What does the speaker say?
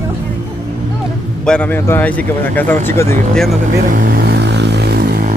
Bueno, amigos, entonces ahí sí que pues acá estamos chicos divirtiéndose, miren.